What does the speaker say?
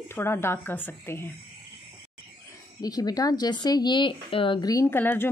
थोड़ा डार्क कर सकते हैं। देखिए बेटा, जैसे ये ग्रीन कलर जो